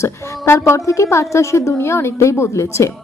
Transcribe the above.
তারপর থেকে পাট চাষের দুনিয়া অনেকটাই বদলেছে।